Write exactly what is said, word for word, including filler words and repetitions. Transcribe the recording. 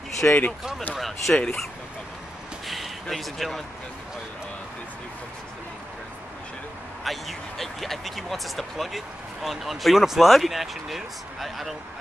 Shady. No comment around here. Shady. Ladies and gentlemen. I, you, I, I think he wants us to plug it on on Oh, you wanna plug? Channel seventeen Action News. I, I don't.